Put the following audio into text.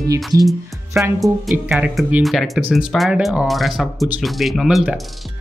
ये theme Franco एक character game character से इंस्पायर्ड है और ऐसा कुछ लुक देखने को मिलता है।